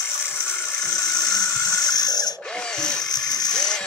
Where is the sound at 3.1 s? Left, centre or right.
Left.